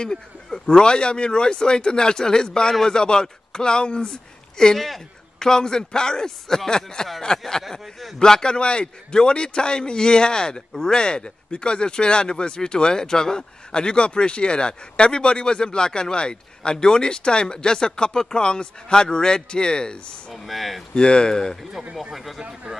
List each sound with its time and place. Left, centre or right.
0.0 s speech: centre
4.7 s speech: centre
5.4 s a man's voice: centre
7.8 s speech: centre
8.2 s speech: centre
20.4 s speech: centre
20.9 s speech: left
22.1 s speech: centre